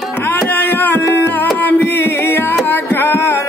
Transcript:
अरे अल्लाह मियाँ।